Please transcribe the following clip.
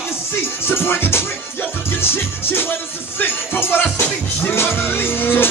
Your seat, sip on your drink, yo, with your chick, she wet as a sick. From what I speak, she motherly.